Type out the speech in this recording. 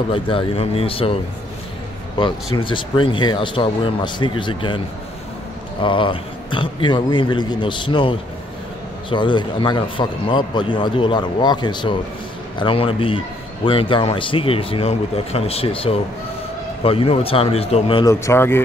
Like that, you know what I mean? So, but as soon as the spring hit, I start wearing my sneakers again. You know, we ain't really getting no snow, so I'm not gonna fuck them up, but you know, I do a lot of walking, so I don't want to be wearing down my sneakers, you know, with that kind of shit. So, but you know what time it is though, man. Look, Target.